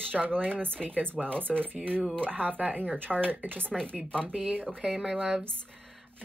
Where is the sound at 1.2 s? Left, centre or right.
Left.